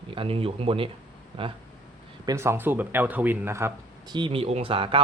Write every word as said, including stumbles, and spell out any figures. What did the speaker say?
อีกอันนึงอยู่ข้างบนนี้นะ เป็น สอง สูบแบบ L twin นะครับ ที่มีองศา